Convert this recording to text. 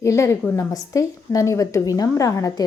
ಎಲ್ಲರಿಗೂ ನಮಸ್ತೆ. ನಾನಿವತ್ತು ವಿನಮ್ರ ಹಣತೆ.